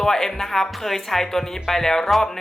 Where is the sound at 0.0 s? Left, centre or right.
Centre.